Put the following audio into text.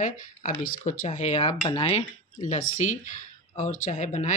अब इसको चाहे आप बनाएं लस्सी और चाहे बनाएं।